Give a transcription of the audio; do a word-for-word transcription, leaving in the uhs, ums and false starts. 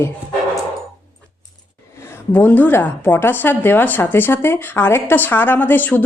বন্ধুরা, পটাশ সার দেওয়ার সাথে সাথে আরেকটা সার আমাদের শুধু।